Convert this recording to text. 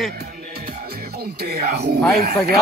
Ponte a jugar.